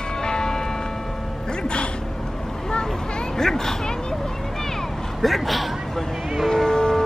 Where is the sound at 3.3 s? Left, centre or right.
Centre.